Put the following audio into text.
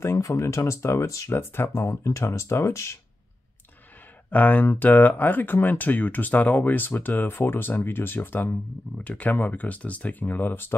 Thing from the internal storage. Let's tap now on internal storage. And I recommend to you to start always with the photos and videos you have done with your camera, because this is taking a lot of storage.